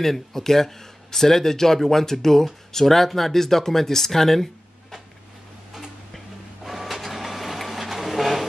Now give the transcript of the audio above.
Okay, select the job you want to do. So right now this document is scanning.